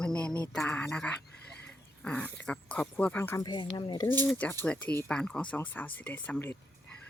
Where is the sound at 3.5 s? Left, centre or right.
Left.